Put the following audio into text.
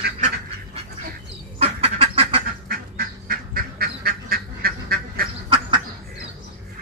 (no speech)